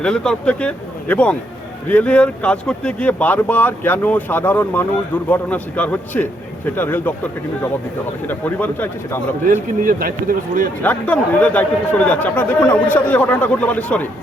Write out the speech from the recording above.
রেলের তরফ থেকে। এবং রেলের কাজ করতে গিয়ে বারবার কেন সাধারণ মানুষ দুর্ঘটনার শিকার হচ্ছে, সেটা রেল দপ্তরকে কিন্তু জবাব দিতে হবে। সেটা পরিবারও চাইছে, সেটা আমরা। রেল কি নিজের দায়িত্ব থেকে সরে যাচ্ছে? একদম রেলের দায়িত্ব থেকে সরে যাচ্ছে। আপনারা দেখুন না, উড়িষ্যাতে যে ঘটনাটা ঘটলো বালেশ্বরে।